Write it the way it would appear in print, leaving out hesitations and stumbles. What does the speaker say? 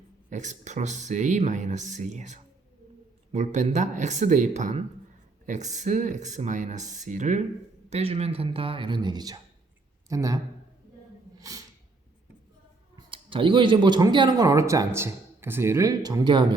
x 플러스 a 마이너스 2에서 뭘 뺀다? x 대입한 x, x 마이너스 2를 빼주면 된다. 이런 얘기죠. 됐나요? 자, 이거 이제 뭐 전개하는 건 어렵지 않지. 그래서 얘를 전개하면.